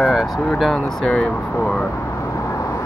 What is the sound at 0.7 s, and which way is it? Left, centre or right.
Speech, centre.